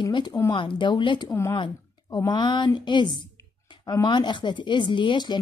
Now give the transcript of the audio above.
كلمة عمان، دولة عمان. Oman is، عمان أخذت is ليش؟ لأن.